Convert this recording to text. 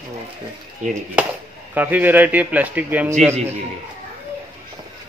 Okay. ये देखिए काफ़ी वेराइटी है प्लास्टिक बैम्बू। जी जी जी जी।